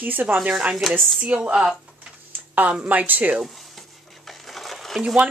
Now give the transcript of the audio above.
Adhesive on there, and I'm going to seal up my tube. And you want to